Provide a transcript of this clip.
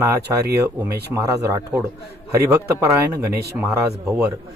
Acharya Umesh Maharaj Rathod, हरिभक्तपरायण Ganesh Maharaj Bhanwar.